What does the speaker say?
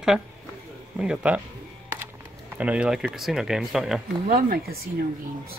Okay, we can get that. I know you like your casino games, don't you? I love my casino games.